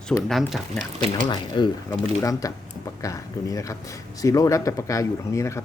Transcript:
ส่วนด้ามจับเนี่ยเป็นเท่าไหร่เออเรามาดูด้ามจับของปากกาตัวนี้นะครับ Zero ด้ามจับปากกาอยู่ตรงนี้นะครับ